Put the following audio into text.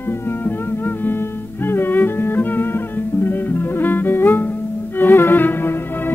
(no speech)